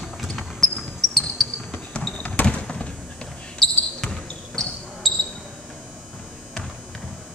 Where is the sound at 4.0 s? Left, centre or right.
Centre.